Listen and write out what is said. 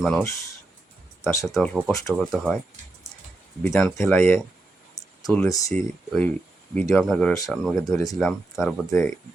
মানুষ, তার সাথে অল্প কষ্ট করতে হয়। বিধান ফেলাইয়ে তুলেছি, ওই ভিডিও আপনাদের সামনে ধরেছিলাম। তার মধ্যে।